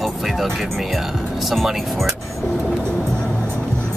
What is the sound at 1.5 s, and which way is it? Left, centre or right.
Speech, centre.